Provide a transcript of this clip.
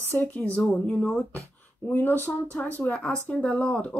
Forsake his own. You know, sometimes we are asking the Lord,